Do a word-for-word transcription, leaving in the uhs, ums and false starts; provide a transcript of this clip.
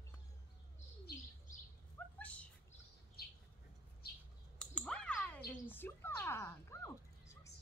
Push. Wow, super. Go.